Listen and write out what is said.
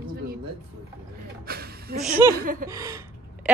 A little bit lead foot there.